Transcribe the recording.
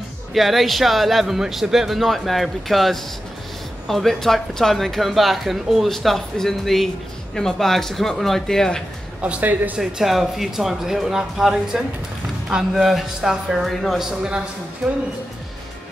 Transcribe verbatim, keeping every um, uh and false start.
Yeah, they shut at eleven, which is a bit of a nightmare because I'm a bit tight for time then coming back, and all the stuff is in the in my bag. So I come up with an idea. I've stayed at this hotel a few times, the Hilton at Paddington, and the staff here are really nice, so I'm gonna ask them to go in.